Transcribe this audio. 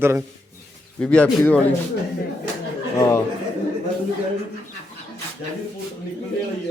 ایدھر B B, happy Diwali. ہاں۔